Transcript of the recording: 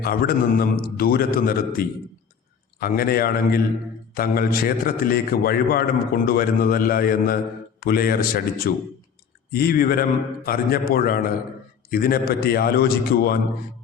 അവിടെ നിന്നും ദൂരത്ത് നിർത്തി. അങ്ങനെയാണെങ്കിൽ തങ്ങൾ ക്ഷേത്രത്തിലേക്ക് വഴിപാടും കൊണ്ടുവരുന്നതല്ല എന്ന് പുലയർ ശഠിച്ചു. ഈ വിവരം അറിഞ്ഞപ്പോഴാണ് ഇതിനെപ്പറ്റി ആലോചിക്കുവാൻ.